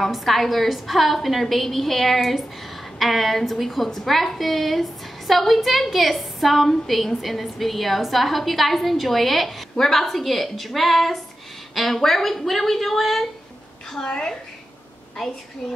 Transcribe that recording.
Skylar's puff and her baby hairs, and we cooked breakfast. So we did get some things in this video, so I hope you guys enjoy it. We're about to get dressed, and what are we doing? Park, ice cream.